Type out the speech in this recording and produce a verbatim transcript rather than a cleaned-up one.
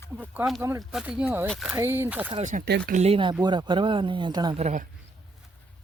આપણું કામ કમ્પ્લીટ પતી ગયું. હવે ખાઈને પાછા આવશે ટ્રેક્ટર લઈને આ બોરા ભરવા અને ધણા ભરવા.